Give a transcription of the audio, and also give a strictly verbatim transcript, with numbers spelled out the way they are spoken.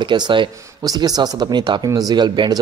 कैसा है। उसी के साथ साथ अपनी तापी म्यूजिकल बैंड।